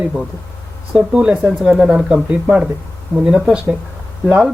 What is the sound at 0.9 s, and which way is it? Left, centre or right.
Speech, centre.